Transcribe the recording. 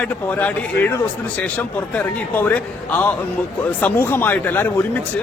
പോരാടി 7 ദിവസത്തിന് ശേഷം പുറത്തിറങ്ങി. ഇപ്പൊ അവര് ആ സമൂഹമായിട്ട് എല്ലാവരും ഒരുമിച്ച്.